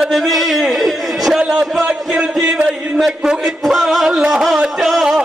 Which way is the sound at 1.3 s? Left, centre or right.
Centre.